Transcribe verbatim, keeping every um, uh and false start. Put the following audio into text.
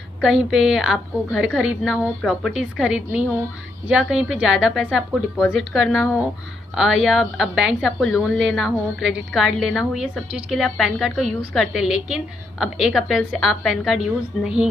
कहीं पे आपको घर खरीदना हो, प्रॉपर्टीज़ खरीदनी हो, या कहीं पे ज़्यादा पैसा आपको डिपॉजिट करना हो, या अब बैंक से आपको लोन लेना हो, क्रेडिट कार्ड लेना हो, ये सब चीज़ के लिए आप पैन कार्ड का यूज़ करते हैं। लेकिन अब एक अप्रैल से आप pan card use नहीं।